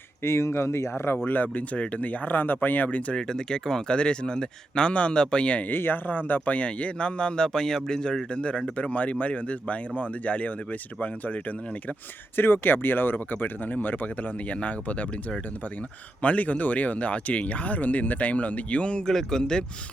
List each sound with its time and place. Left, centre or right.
0.2 s speech: left
1.2 s speech: left
3.1 s speech: centre
5.6 s speech: left; by 8.2 s centre
8.3 s speech: left
12.4 s speech: left
19.0 s speech: centre